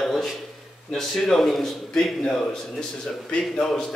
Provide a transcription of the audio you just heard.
Devilish. Nasuto means big nose, and this is a big nose